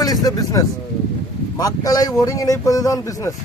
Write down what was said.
Is the business. மக்களை ஒருங்கிணைப்பது தான் பிசினஸ்.